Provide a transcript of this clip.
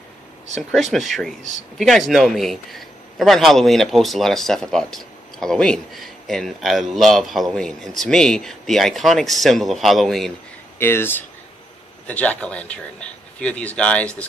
Some Christmas trees. If you guys know me, around Halloween I post a lot of stuff about Halloween, and I love Halloween. And to me, the iconic symbol of Halloween is the jack-o'-lantern. A few of these guys, this